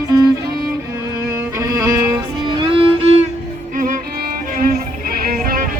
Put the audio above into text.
(no speech)